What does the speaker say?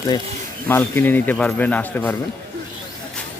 মাল কিনে নিতে পারবেন, আসতে পারবেন।